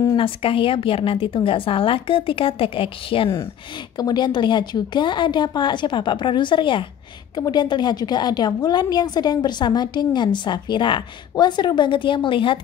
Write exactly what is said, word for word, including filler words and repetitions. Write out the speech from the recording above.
Naskah ya, biar nanti tuh nggak salah ketika take action. Kemudian terlihat juga ada Pak siapa, Pak produser ya. Kemudian terlihat juga ada Wulan yang sedang bersama dengan Safira. Wah, seru banget ya melihat.